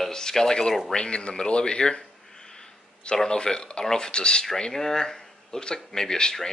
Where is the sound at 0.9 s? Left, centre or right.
Left.